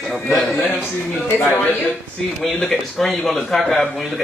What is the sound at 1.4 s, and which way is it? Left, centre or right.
Speech, left.